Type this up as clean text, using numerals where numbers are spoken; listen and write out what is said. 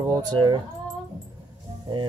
Volts there. And